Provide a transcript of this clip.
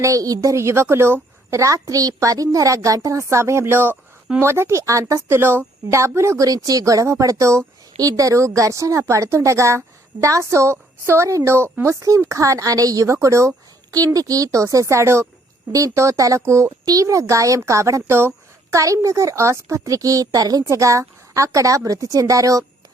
అనే ఇద్దరు యువకులు రాత్రి 10:30 గంటల సమయంలో మొదటి అంతస్తులో డబ్బుల గురించి గొడవ పడుతూ ఇద్దరు ఘర్షణ పడుతుండగా దాసో సోరెన్ను ముస్లిం ఖాన్ అనే యువకుడు కిందికి తోసేశాడు. దీంతో తలకు తీవ్ర గాయం కావడంతో కరీంనగర్ ఆసుపత్రికి తరలించగా అక్కడ మృతి చెందారు.